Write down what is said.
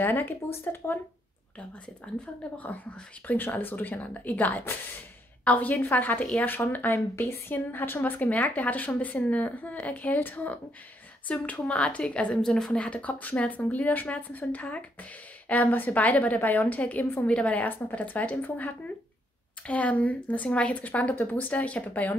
Moderna geboostert worden. Oder war es jetzt Anfang der Woche? Ich bringe schon alles so durcheinander. Egal. Auf jeden Fall hatte er schon ein bisschen, hat schon was gemerkt. Er hatte schon ein bisschen eine Erkältung, Symptomatik. Also im Sinne von, er hatte Kopfschmerzen und Gliederschmerzen für den Tag. Was wir beide bei der BioNTech-Impfung, weder bei der ersten noch bei der zweiten Impfung hatten. Deswegen war ich jetzt gespannt, ob der Booster, ich habe BioNTech